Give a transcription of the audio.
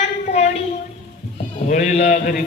पोळी. होळीला घरी.